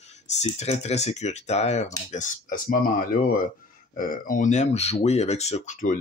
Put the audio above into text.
C'est très, très sécuritaire. Donc, à ce moment-là, on aime jouer avec ce couteau-là.